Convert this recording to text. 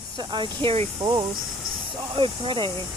To Okere Falls, so pretty.